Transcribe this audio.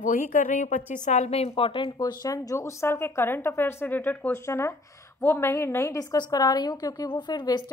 वही कर रही हूँ 25 साल में इंपॉर्टेंट क्वेश्चन जो उस साल के करंट अफेयर से रिलेटेड क्वेश्चन है वो मैं ही नहीं डिस्कस करा रही हूँ, क्योंकि वो फिर वेस्टेज।